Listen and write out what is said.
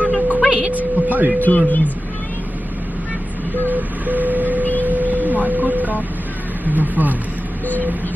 200 quid? I paid 200. Oh my good God. My phone.